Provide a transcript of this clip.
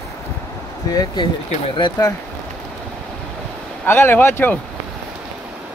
Sí, es que el que me reta. Hágale, Juancho.